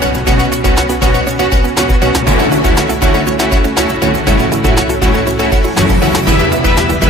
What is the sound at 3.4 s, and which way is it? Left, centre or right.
Music, centre.